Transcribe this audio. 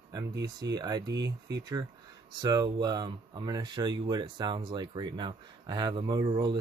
MDC ID feature. So I'm going to show you what it sounds like right now. I have a Motorola